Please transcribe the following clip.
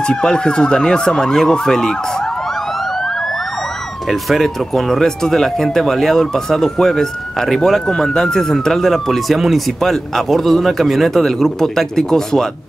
Municipal Jesús Daniel Samaniego Félix. El féretro con los restos del agente baleado el pasado jueves arribó a la comandancia central de la Policía Municipal a bordo de una camioneta del grupo táctico SWAT.